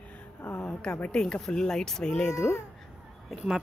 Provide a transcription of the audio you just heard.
కాబట్టి ఇంకా full lights వేయలేదు. మా.